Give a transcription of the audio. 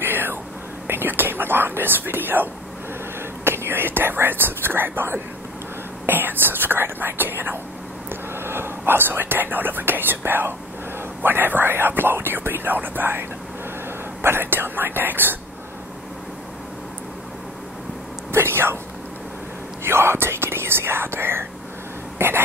New and you came along this video, can you hit that red subscribe button and subscribe to my channel? Also hit that notification bell. Whenever I upload, you'll be notified. But until my next video, you all take it easy out there. And.